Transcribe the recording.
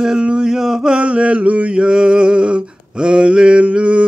Haleluya, haleluya, haleluya.